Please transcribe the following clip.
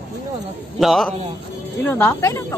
No.